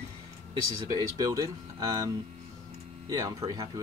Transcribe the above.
This is a bit of his building. Yeah, I'm pretty happy with